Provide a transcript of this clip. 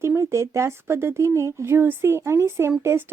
मिळते त्याच पद्धतीने ज्युसी आणि सेम टेस्ट.